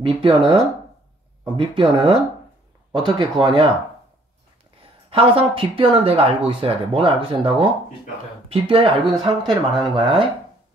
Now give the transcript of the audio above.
밑변은 어떻게 구하냐? 항상 빗변은 내가 알고 있어야 돼. 뭐는 알고 있어야 된다고? 빗변. 빗변이 알고 있는 상태를 말하는 거야.